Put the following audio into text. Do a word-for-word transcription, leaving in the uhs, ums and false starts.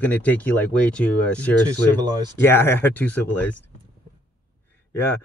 Gonna take you like way too uh, Too seriously. civilized. Yeah, too civilized. Yeah.